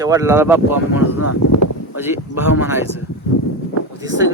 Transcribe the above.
वडिलाला बाप्पा म्हणत ना, म्हणजे भाऊ म्हणायचं. मग ते सगळं.